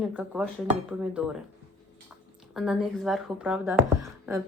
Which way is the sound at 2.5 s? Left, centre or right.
Centre.